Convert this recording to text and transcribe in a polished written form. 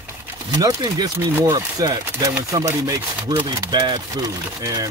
Nothing gets me more upset than when somebody makes really bad food. And